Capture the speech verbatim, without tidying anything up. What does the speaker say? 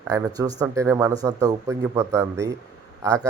ఆయన చూస్తుంటేనే మనసంతా ఉప్పొంగిపోతుంది. ఆకా.